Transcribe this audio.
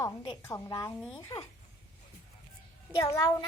ของเด็ดของร้านนี้ค่ะ เดี๋ยวเรานะ